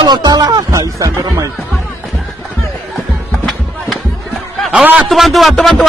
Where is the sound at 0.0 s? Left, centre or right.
Right.